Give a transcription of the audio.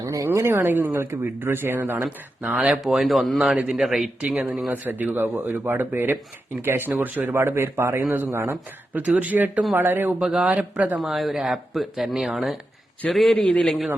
അങ്ങനെ എങ്ങനെ വേണമെങ്കിലും നിങ്ങൾക്ക് വിഡ്രോ ചെയ്യുന്നതാണ്. 4.1 ഇതിന്റെ റേറ്റിംഗ് എന്ന് നിങ്ങൾ ശ്രദ്ധിക്കുക. ഒരുപാട് പേര് ഇൻകാഷിനെ കുറിച്ച് ഒരുപാട് പേര് പറയുന്നതും കാണാം. അപ്പോൾ തീർച്ചയായിട്ടും വളരെ ഉപകാരപ്രദമായ ഒരു ആപ്പ് തന്നെയാണ്. ചെറിയ രീതിയിലെങ്കിലും.